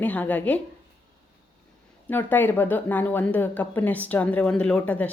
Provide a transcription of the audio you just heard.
ಹಾಗಾಗಿ ನೋಡ್ತಾ ಇರ್ಬೋದು, ನಾನು ಒಂದು ಕಪ್ಪಿನಷ್ಟು, ಅಂದರೆ ಒಂದು ಲೋಟದಷ್ಟು.